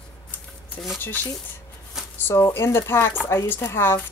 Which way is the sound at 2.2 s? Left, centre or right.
Left.